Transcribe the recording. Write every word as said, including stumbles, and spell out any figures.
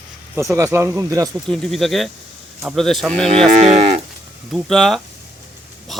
দর্শক, আসসালামু আলাইকুম। দিনাজপুর টোয়েন্টি থেকে আপনাদের সামনে আমি আজকে দুটা।